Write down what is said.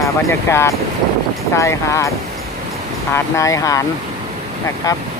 บรรยากาศ ชายหาด หาดนายหาน นะครับ